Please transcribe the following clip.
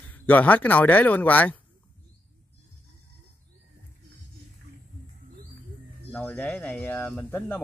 Rồi hết cái nồi đế luôn anh Hoài. Nồi đế này mình tính nó.